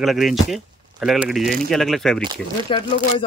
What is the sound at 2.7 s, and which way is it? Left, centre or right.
Speech, centre.